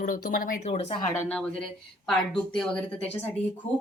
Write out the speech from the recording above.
तुम्हाला माहिती, थोडंसं हाडांना वगैरे पाठ दुखते वगैरे, तर त्याच्यासाठी हे खूप.